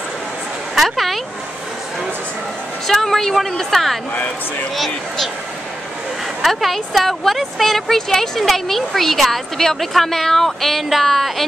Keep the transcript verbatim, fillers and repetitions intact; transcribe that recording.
Okay. Show him where you want him to sign. Okay, so what does Fan Appreciation Day mean for you guys to be able to come out and uh, and